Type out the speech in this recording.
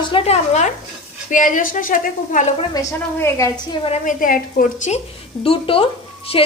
মশলাটা আমার পেঁয়াজ রসুনের সাথে খুব ভালো করে মেশানো হয়ে গেছে। এবার আমি এতে অ্যাড করছি দুটো।